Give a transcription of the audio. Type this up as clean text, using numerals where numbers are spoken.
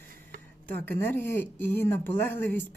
Так, енергія і наполегливість.